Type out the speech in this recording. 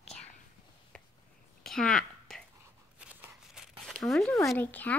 Cap. I wonder what a cap.